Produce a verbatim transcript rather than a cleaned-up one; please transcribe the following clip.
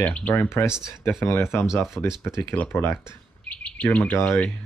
Yeah, very impressed. Definitely a thumbs up for this particular product. Give them a go.